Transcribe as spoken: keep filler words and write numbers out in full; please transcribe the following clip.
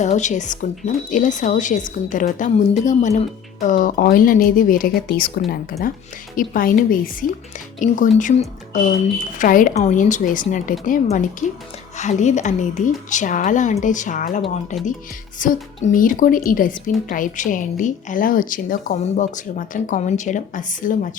Serve చేసుకుంటున్నాం. ఇలా serve చేసుకున్న తర్వాత ముందుగా మనం ఆయిల్ అనేది వేరేగా తీసుకున్నాం కదా, ఈ పైన వేసి ఇంకొంచెం ఫ్రైడ్ ఆనియన్స్ వేసినట్టయితే మనకి హలీద్ అనేది చాలా అంటే చాలా బాగుంటుంది. సో మీరు కూడా ఈ రెసిపీని ట్రై చేయండి. ఎలా వచ్చిందో కామెంట్ బాక్స్లో మాత్రం కామెంట్ చేయడం అస్సలు మర్చి.